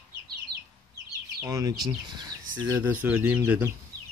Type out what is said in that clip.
Onun için size de söyleyeyim dedim.